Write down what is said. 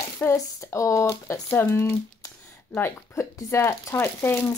Breakfast or some like put dessert type things.